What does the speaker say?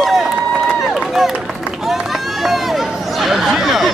Yo, Gino.